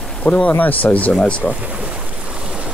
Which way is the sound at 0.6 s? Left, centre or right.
Left.